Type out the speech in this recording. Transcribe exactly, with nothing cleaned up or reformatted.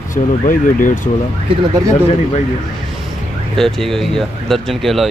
चलो भाई दियो डेढ़ सौ वाला। कितना दर्जन? दर्जन ही भाई दियो। ये ठीक है गया, दर्जन केला।